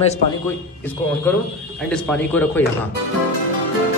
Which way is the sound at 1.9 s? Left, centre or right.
Centre.